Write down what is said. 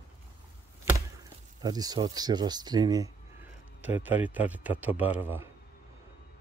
Tady jsou tři rostliny, to je tady tato barva.